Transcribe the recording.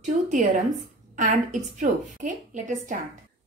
Two theorems and its proof. Okay, let us start.